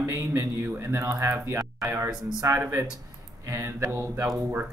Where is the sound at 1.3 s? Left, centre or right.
Right.